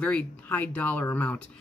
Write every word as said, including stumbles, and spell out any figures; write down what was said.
Very high dollar amount.